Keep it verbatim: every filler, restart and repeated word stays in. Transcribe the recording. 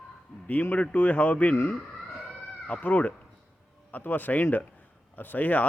Deemed to have been approved ಅಥವಾ signed, ಸಹಿ.